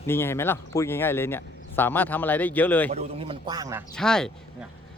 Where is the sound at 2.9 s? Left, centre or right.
Right.